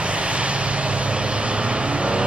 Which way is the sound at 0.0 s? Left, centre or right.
Right.